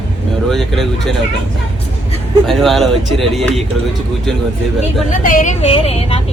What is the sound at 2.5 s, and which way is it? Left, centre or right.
Speech, centre.